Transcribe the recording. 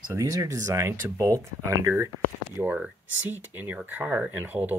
So these are designed to bolt under your seat in your car and hold a